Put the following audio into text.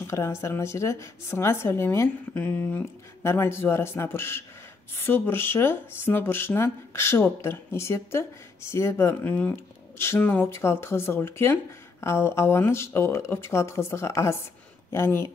Қараңыздар, мына жерде сынған сәуле мен нормаль түзу арасында бұрыш. Түсу бұрышы сыну бұрышынан кіші болып тұр. Не себепті? Себебі шынының оптикалық тығыздығы үлкен, ал ауаның оптикалық тығыздығы аз. Яғни.